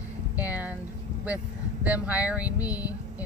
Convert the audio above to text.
And with them hiring me,